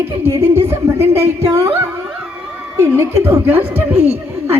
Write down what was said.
കിട്ടിയതിന്റെ സമ്മതം ഉണ്ടായിട്ടോ? എന്നൊക്കെ ദുർഗാഷ്ടമി.